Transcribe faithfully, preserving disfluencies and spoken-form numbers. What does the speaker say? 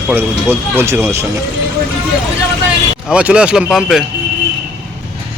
পরে বল- বলছি তোমাদের সঙ্গে। আবার চলে আসলাম পাম্পে।